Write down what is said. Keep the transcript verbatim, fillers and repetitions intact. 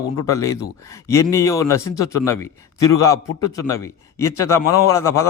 ఉండుట లేదు. ఎన్నియో నశించుచున్నవి, తిరుగా పుట్టుచున్నవి. ఇచ్చట మనోరథ పద.